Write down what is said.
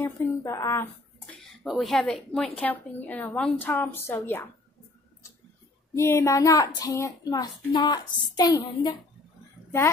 Camping, but we haven't went camping in a long time, so yeah. Yeah, my nightstand. That.